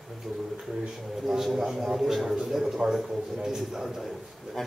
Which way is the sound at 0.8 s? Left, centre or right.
Centre.